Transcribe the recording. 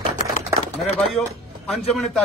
मेरे भाइयों, अंजुमन।